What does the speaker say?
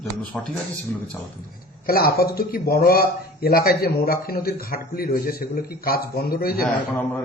যেগুলো সঠিক আছে সেগুলোকে চালাতে দেবো। তাহলে আপাতত কি বড়োয়া এলাকায় যে ময়ূরাক্ষী নদীর ঘাটগুলি রয়েছে সেগুলো কি কাজ বন্ধ রয়েছে? হ্যাঁ, এখন আমরা।